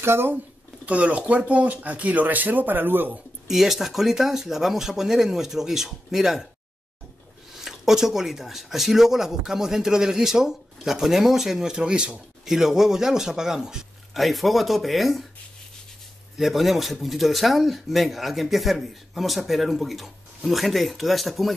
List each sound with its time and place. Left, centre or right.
0.0 s speech: right
0.8 s speech: right
3.4 s speech: centre
7.5 s speech: centre
12.4 s speech: centre
14.1 s speech: centre
16.3 s speech: centre